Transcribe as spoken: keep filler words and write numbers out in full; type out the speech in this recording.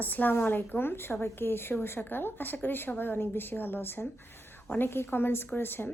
আসসালামু আলাইকুম, সবাইকে শুভ সকাল। আশা করি সবাই অনেক বেশি ভালো আছেন। অনেকেই কমেন্টস করেছেন।